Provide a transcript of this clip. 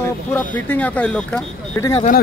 पूरा फिटिंग आता है इन लोग का, फिटिंग आता है ना।